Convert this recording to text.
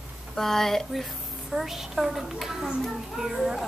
But we first started coming here.